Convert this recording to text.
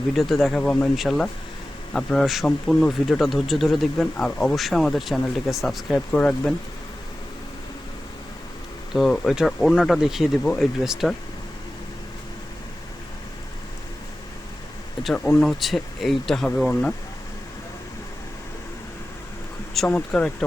ভিডিওতে দেখাবো আমরা ইনশাল্লাহ। আপনারা সম্পূর্ণ ভিডিওটা ধৈর্য ধরে দেখবেন আর অবশ্যই আমাদের চ্যানেলটিকে সাবস্ক্রাইব করে রাখবেন। তো এটার ওড়নাটা দেখিয়ে দেব এই ড্রেসটার। এটার ওড়না হচ্ছে এইটা হবে ওড়না, খুব চমৎকার একটা।